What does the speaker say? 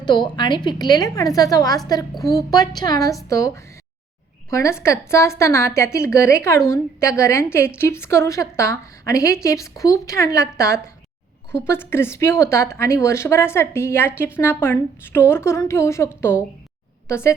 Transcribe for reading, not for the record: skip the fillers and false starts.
तो आणि पिकलेल्या फणसाचा वास तर खूपच छान असतो. फणस कच्चा असताना त्यातील गरे काढून त्या गऱ्यांचे चिप्स करू शकता आणि हे चिप्स खूप छान लागतात, खूपच क्रिस्पी होतात आणि वर्षभरासाठी या चिप्सना आपण स्टोअर करून ठेवू शकतो. तसेच.